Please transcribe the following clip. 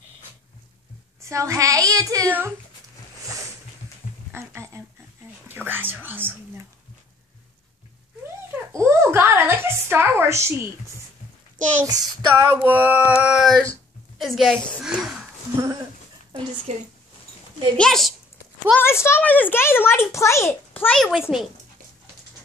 So hey, YouTube. You guys are awesome. No. Ooh, God, I like your Star Wars sheets. Thanks. Star Wars is gay. I'm just kidding. Maybe. Yes. Well, if Star Wars is gay, then why do you play it? Play it with me.